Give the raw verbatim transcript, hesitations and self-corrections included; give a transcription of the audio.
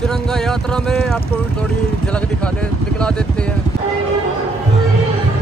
तिरंगा यात्रा में आपको थोड़ी झलक दिखा दे दिखला देते हैं।